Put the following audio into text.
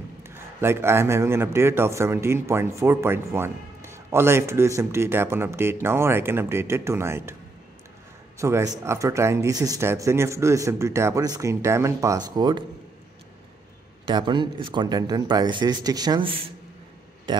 Like I am having an update of 17.4.1. All I have to do is simply tap on update now, or I can update it tonight. So guys, after trying these steps, then you have to do is simply tap on screen time and passcode, tap on content and privacy restrictions, tap